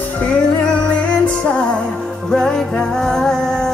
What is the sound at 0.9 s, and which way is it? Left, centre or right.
Music, left.